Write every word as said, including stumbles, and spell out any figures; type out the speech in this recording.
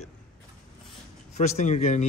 First thing you're gonna need